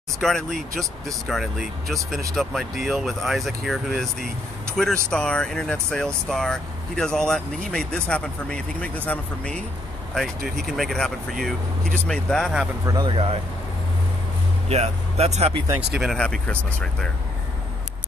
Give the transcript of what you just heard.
This is Garnett Lee. Just finished up my deal with Isaac here, who is the Twitter star, internet sales star. He does all that, and he made this happen for me. If he can make this happen for me, dude, he can make it happen for you. He just made that happen for another guy. Yeah, that's happy Thanksgiving and happy Christmas right there.